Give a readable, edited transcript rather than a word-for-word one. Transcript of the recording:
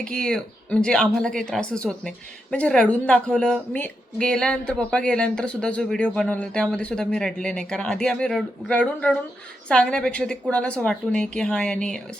की म्हणजे आम्हाला काही त्रासच होत नाही. म्हणजे रडून दाखवलं मी गेल्यानंतर, पप्पा गेल्यानंतर सुद्धा जो व्हिडिओ बनवला त्यामध्ये सुद्धा मी रडले नाही, कारण आधी आम्ही रडून रडून सांगण्यापेक्षा ते कुणाला असं वाटू नये की हां यांनी.